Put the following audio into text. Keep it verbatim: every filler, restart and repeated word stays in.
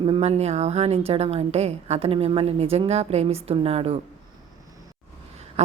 మిమ్మల్ని ఆహ్వానించడం అంటే అతను మిమ్మల్ని నిజంగా ప్రేమిస్తున్నాడు.